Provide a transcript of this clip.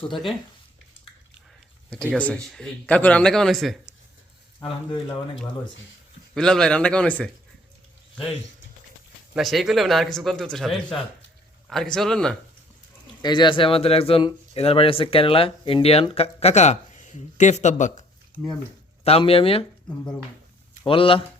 তো থাকে। ঠিক আছে। কাকু, রান্না কেমন হয়েছে? আলহামদুলিল্লাহ, অনেক ভালো হয়েছে। বিলাল ভাই, রান্না কেমন হয়েছে? না, সেই করলে না, আর কিছু বলতে হতো সাথে? আর কিছু বলবেন না? এই যে আছে আমাদের একজন, এনার বাড়ি আছে কেরালা, ইন্ডিয়ান। কাকা, কেফ তাব্বাক? তাম মিয়া মিয়া। ওয়াল্লাহ।